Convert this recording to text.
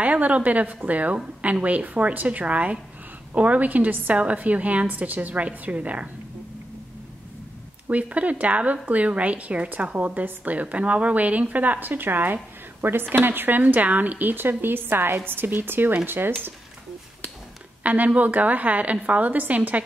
A little bit of glue and wait for it to dry, or we can just sew a few hand stitches right through there. We've put a dab of glue right here to hold this loop, and while we're waiting for that to dry, we're just going to trim down each of these sides to be 2 inches, and then we'll go ahead and follow the same technique.